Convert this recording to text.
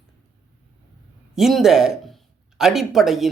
இந்த அடிப்படையில்.